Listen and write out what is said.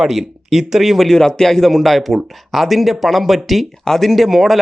ഇത്രയും വലിയൊരു അത്യാഹിതമുണ്ടായപ്പോൾ അതിൻ്റെ പണം പറ്റി അതിൻ്റെ മോഡൽ.